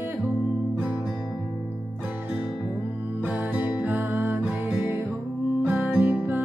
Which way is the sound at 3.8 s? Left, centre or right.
Right.